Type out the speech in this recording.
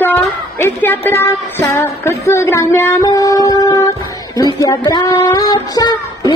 E si abbraccia col suo grande amore. Lui si abbraccia.